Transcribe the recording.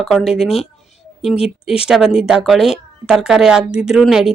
ಹಾಕ್ಕೊಂಡಿದ್ದೀನಿ. ನಿಮ್ಗೆ ಇಷ್ಟ ಬಂದಿದ್ದು ಹಾಕೊಳ್ಳಿ, ತರಕಾರಿ ಹಾಕ್ದಿದ್ರೂ.